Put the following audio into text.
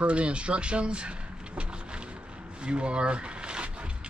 Per the instructions, you are